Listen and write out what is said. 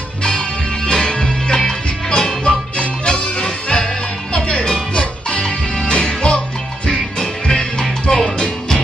Got to keep on walking, don't look back. Okay, 4. 1, 2, 3, 4.